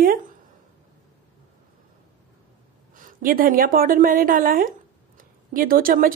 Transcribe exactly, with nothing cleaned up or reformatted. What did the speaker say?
है। ये धनिया पाउडर मैंने डाला है, ये दो चम्मच।